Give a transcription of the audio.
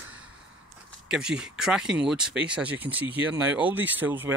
Gives you cracking load space, as you can see here. Now all these tools were